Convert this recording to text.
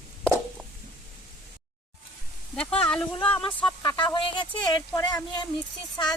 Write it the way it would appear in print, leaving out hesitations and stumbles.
দেখো আলুগুলো আমার সব কাটা হয়ে গেছে। এরপরে আমি মিক্সির সাহায্যে।